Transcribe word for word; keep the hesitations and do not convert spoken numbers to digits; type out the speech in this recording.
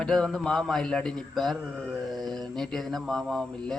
மற்றது வந்து மாமா இல்லாட்டி நிற்பார். நேற்றைய தினம் மாமாவும் இல்லை.